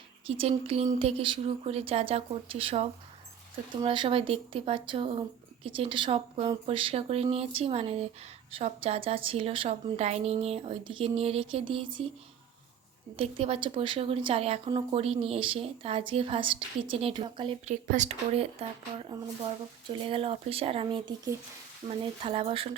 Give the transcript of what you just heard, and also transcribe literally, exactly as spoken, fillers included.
Kitchen clean থেকে শুরু করে যা যা করছি সব। তো তোমরা সবাই দেখতে পাচ্ছ, কিচেনটা সব পরিষ্কার করে নিয়েছি, মানে সব যা যা ছিল সব ডাইনিংয়ে ওইদিকে নিয়ে রেখে দিয়েছি। দেখতে পাচ্ছ পরিষ্কার করে, আর এখনও করিনি এসে। তা আজকে ফার্স্ট কিচেনে সকালে ব্রেকফাস্ট করে তারপর আমার বড়বাবু চলে গেল অফিসে, আর আমি এদিকে মানে থালা বাসন।